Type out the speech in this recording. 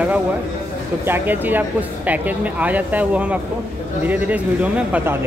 लगा हुआ है। तो क्या क्या चीज़ आपको इस पैकेज में आ जाता है वो हम आपको धीरे धीरे इस वीडियो में बता दें।